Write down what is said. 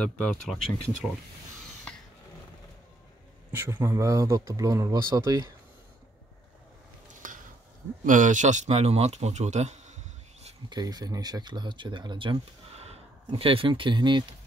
دبة و traction control. نشوف مع بعض الطبلون الوسطي. شاشة معلومات موجودة. مكيف هني شكلها كذي على جنب. مكيف يمكن هني.